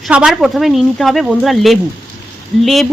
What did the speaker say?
সবার প্রথমে নিয়ে নিতে হবে বন্ধুরা লেবু। লেবু।